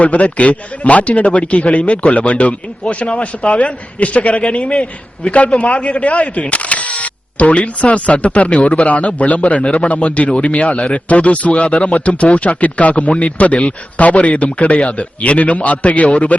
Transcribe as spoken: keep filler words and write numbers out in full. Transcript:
கொள்வதற்கு மாற்று நடவடிக்கைகளை மேற்கொள்ள வேண்டும். පෝෂණ අවශ්‍යතාවයන් ඉෂ්ට කර ගැනීමේ විකල්ප මාර්ගයකට යා යුතුයි. தொழில்சார் சட்டத்தரணி ஒருவரான விளம்பர நிறுவனம் ஒன்றின் உரிமையாளர் பொது சுகாதாரம் மற்றும் போஷாக்கிற்காக முன்னிற்பதில் தவறு ஏதும் கிடையாது. எனினும் அத்தகைய ஒருவர்.